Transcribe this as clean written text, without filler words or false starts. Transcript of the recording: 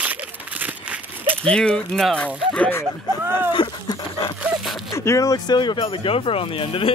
You, no. You're going to look silly without the GoPro on the end of it.